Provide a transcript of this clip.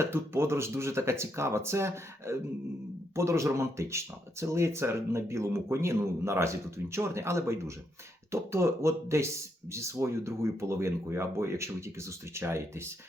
Тут подорож дуже така цікава. Це подорож романтична. Це лицар на білому коні. Ну, наразі тут він чорний, але байдуже. Тобто, от десь зі своєю другою половинкою, або якщо ви тільки зустрічаєтесь.